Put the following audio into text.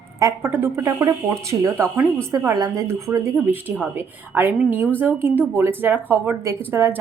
এক ফোঁটা দু ফোঁটা করে পড়ছিল, তখনই বুঝতে পারলাম যে দুপুরের দিকে বৃষ্টি হবে। আর এমনি নিউজেও কিন্তু বলেছে, যারা খবর দেখেছে তারা।